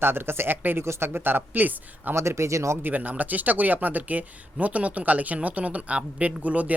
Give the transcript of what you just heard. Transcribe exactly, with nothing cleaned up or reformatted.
তাদের কাছে একটাই রিকোয়েস্ট থাকবে, তারা প্লিজ আমাদের পেজে নক দিবেন না। আমরা চেষ্টা করি আপনাদেরকে নতুন নতুন কালেকশন, নতুন নতুন আপডেটগুলো দেওয়ার।